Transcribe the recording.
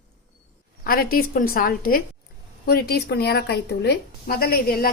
அரை teaspoon salt, 1 teaspoon ஏலக்காய் தூள். முதல்ல இது எல்லா.